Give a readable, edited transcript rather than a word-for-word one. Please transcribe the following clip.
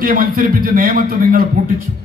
മത്സരിപ്പിച്ച് നേമത്ത് നിങ്ങൾ പൂട്ടിച്ചു.